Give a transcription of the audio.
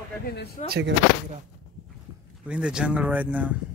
Check it out, check it out. We're in the jungle right now.